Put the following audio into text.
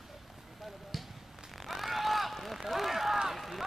No, está bien.